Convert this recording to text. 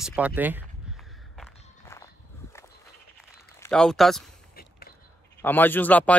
Spate. Ia uitați. Am ajuns la